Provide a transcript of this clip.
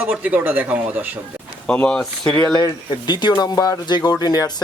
পরবর্তী গরুটা দেখাবো মামা দর্শকদের। মামা সিরিয়ালের দ্বিতীয় নাম্বার যে গরুটি নিয়ে আসছে।